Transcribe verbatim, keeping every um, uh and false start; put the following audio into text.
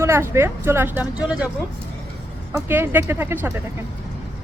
চলে আসবে, চলে আসলে আমি চলে যাব। ওকে, দেখতে থাকেন, সাথে থাকেন।